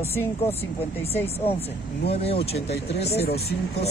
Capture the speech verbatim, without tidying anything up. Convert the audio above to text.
cinco, cincuenta y seis, once. nueve ochenta y tres, cero cinco.